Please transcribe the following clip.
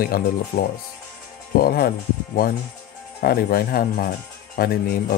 Under the floors. Paul had a right-hand man by the name of